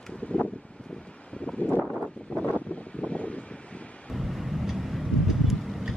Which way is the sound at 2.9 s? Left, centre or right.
Left.